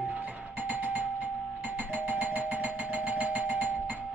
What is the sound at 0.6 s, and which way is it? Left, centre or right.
Music, right.